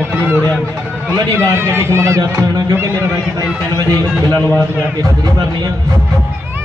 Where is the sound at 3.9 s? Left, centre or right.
Right.